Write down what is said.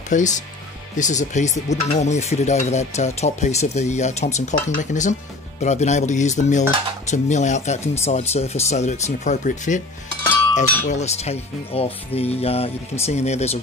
Piece. This is a piece that wouldn't normally have fitted over that top piece of the Thompson cocking mechanism, but I've been able to use the mill to mill out that inside surface so that it's an appropriate fit, as well as taking off the, you can see in there there's a